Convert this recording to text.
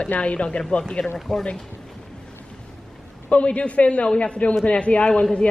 But now you don't get a book, you get a recording. When we do Finn, though, we have to do him with an FEI one because he